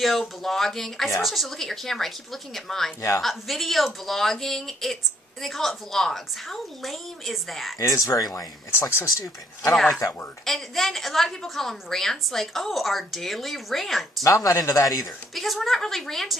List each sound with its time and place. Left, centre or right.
0.0 s a woman's voice: centre
7.8 s speech: left
8.7 s speech: left
10.4 s a woman's voice: centre
14.2 s speech: left
15.3 s a woman's voice: centre